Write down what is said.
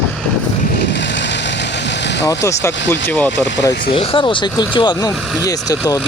А отож так культиватор працює. Хороший культиватор, ну, є ото.